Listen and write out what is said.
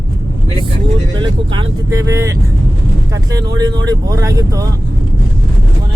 ಬೆಳಕು ಕಾಣುತ್ತಿದ್ದೇವೆ. ಕತ್ಲೆ ನೋಡಿ ನೋಡಿ ಬೋರ್ ಆಗಿತ್ತು.